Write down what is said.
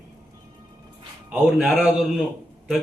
ಅವ್ರನ್ನ ಯಾರಾದ್ರೂ.